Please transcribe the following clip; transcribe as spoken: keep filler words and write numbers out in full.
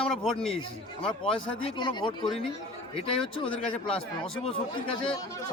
আমরা ভোট নিয়েছি, আমরা পয়সা দিয়ে কোনো ভোট করিনি। এটাই হচ্ছে ওদের কাছে প্লাস পয়েন্ট, অশুভ শক্তির কাছে।